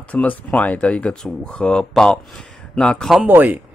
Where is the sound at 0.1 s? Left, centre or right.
Left.